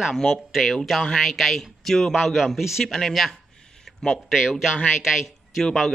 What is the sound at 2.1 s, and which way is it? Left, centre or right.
A man's voice, centre.